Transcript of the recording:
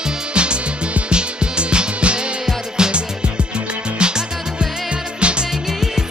Way out of living. I got a way out of living.